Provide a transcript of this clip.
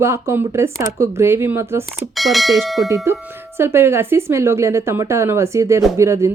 ಹಾಕೊಂಬಿಟ್ರೆ ಸಾಕು, ಗ್ರೇವಿ ಮಾತ್ರ super taste ಕೊಟ್ಟಿತ್ತು. ಸ್ವಲ್ಪ ಇವಾಗ ಹಸಿ ಸ್ಮೆಲ್ ಹೋಗಲಿ ಅಂದರೆ ಟೊಮೊಟೊ ನಾವು ಹಸಿದೇ ರುಬ್ಬಿರೋದ್ರಿಂದ.